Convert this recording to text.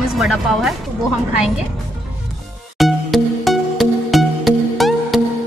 वड़ा पाव है, तो वो हम खाएंगे।